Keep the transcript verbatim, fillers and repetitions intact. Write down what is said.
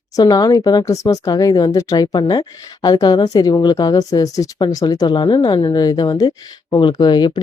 So நானும் இப்போ தான் கிறிஸ்மஸ்க்காக இது வந்து ட்ரை பண்ணேன். அதுக்காக தான் சரி உங்களுக்காக ஸ்டிச் பண்ண சொல்லி தரலான்னு நான் இதை வந்து உங்களுக்கு எப்படி.